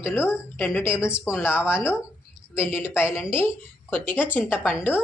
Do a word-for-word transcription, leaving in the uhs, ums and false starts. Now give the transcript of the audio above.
రెండు టేబుల్ స్పూన్ల ఆవాలు, వెల్లుల్లిపాయలండి, కొద్దిగా చింతపండు.